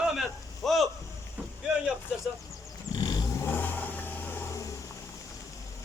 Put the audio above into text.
Devam et. Hop. Bir ön yap istersen.